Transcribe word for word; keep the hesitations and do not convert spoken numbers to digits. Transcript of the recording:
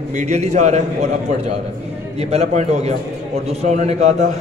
Medially जा रहा है और अपवर्ड जा रहा है। ये पहला पॉइंट हो गया। और दूसरा उन्होंने कहा था।